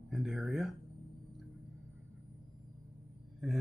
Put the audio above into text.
And area.